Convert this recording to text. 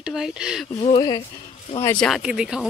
White वो है, वहाँ जाके दिखाऊँ।